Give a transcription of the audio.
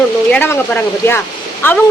இடம் வாங்க போகிறாங்க பார்த்தியா, அவங்க.